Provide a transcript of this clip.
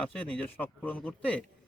আসে নিজের শখ পূরণ করতে।